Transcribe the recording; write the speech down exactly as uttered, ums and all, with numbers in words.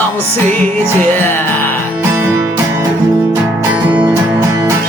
Світі.